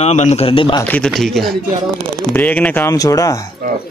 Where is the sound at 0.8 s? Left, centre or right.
Centre.